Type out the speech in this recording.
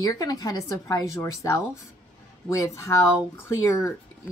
You're going to kind of surprise yourself with how clear